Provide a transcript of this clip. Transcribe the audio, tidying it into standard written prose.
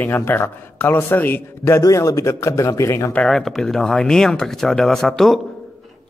Piringan perak. Kalau seri, dadu yang lebih dekat dengan piringan perak yang terpilih. Dalam hal ini yang terkecil adalah 1.